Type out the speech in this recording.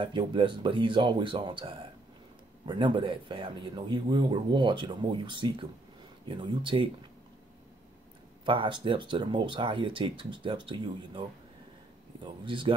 Your blessings, but he's always on time. Remember that, family. You know, he will reward you the more you seek him. You know, you take 5 steps to the Most High, he'll take 2 steps to you, you know. You know, you just got